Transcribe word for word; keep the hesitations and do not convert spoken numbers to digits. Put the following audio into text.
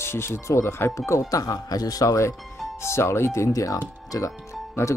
其实做的还不够大啊，还是稍微小了一点点啊。这个，那这个。